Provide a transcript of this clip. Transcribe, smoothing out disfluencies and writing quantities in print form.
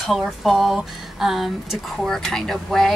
Colorful decor kind of way.